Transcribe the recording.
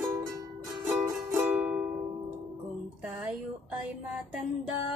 Kung tayo ay matanda.